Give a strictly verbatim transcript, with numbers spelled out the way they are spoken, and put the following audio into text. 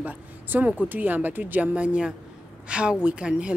So mu kutuyamba tujja mmanya how we can help.